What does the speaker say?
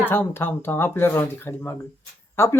थांब थांब थांब, आपल्याला राहू दे खाली माग आपल्या.